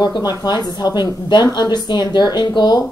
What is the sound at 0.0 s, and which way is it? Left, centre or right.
Speech, left.